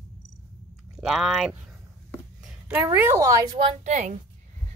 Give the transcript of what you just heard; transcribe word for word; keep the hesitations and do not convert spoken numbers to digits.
Lime. And I realized one thing.